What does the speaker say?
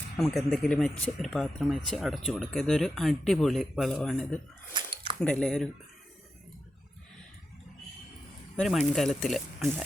നമുക്കെന്തെങ്കിലും വെച്ച് ഒരു പാത്രം വെച്ച് അടച്ചു കൊടുക്കുക. ഇതൊരു അടിപൊളി വളമാണിത്. ഉണ്ടല്ലേ, ഒരു മൺകലത്തിൽ ഉണ്ടാക്കി.